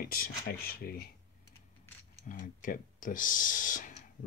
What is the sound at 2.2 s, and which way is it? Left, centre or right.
Speech, left.